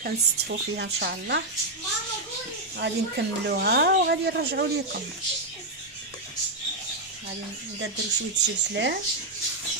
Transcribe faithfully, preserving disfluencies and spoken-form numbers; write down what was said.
كنستفوا فيها ان شاء الله. غادي نكملوها وغادي نرجعوا لكم. غادي نديروا شوية الجلجلان.